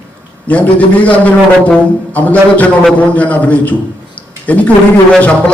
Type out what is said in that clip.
ഞാൻ രജനീകാന്തിനോടൊപ്പവും അമിതാഭ് ബച്ചനോടൊപ്പവും ഞാൻ അഭിനയിച്ചു. എനിക്ക് 1 രൂപ ശമ്പളം.